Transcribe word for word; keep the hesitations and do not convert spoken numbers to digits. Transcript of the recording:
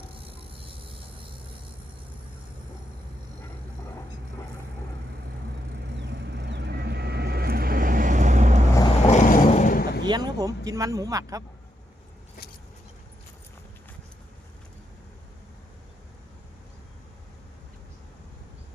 ตะเพียนครับผมกินมันหมูหมักครับ